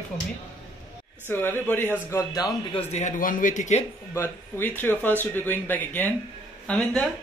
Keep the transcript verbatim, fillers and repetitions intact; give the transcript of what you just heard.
For me. So everybody has got down because they had one-way ticket, but we three of us will be going back again. Aminda?